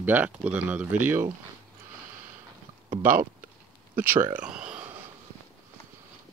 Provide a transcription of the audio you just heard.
Back with another video about the trail.